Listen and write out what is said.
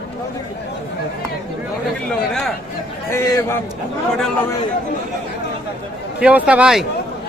কি অবস্থা ভাই?